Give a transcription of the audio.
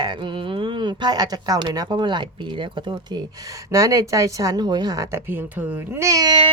ไพ่อาจจะเก่าหน่อยนะ เพราะมันหลายปีแล้วขอโทษทีนะในใจฉันโหยหาแต่เพียงเธอเน่